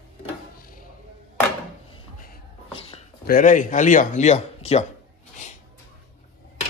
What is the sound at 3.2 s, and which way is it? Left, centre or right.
Speech, left.